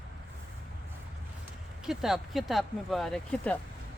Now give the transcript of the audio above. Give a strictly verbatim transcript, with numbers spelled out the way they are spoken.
Kitap, kitap mübarek, kitap.